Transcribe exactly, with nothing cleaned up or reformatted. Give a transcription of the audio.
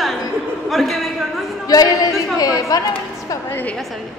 Porque me dijeron, oye, no. Yo ayer les dije, van a ver tus papás, y ya sabía.